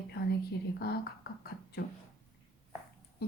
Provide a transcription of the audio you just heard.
변의 길이가 각각 같죠.